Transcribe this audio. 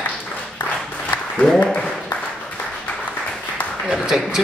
Yeah. I gotta take two.